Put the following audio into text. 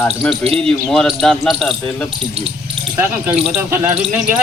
હાથમાં ભીડી રહ્યું, મોર જ દાંત નતા તે લપસી ગયું. કાકા કડી બતાવ, લાડુ નહીં.